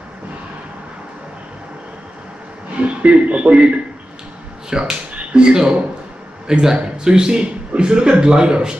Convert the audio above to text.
Speed. Yeah. Speed. So, exactly. So you see, if you look at gliders,